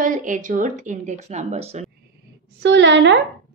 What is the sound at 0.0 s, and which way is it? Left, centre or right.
Speech, right.